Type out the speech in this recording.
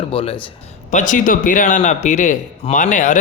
બોલે છે. પછી તો પીરાણાના પીરે માને.